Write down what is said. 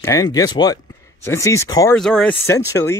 And guess what? Since these cars are essentially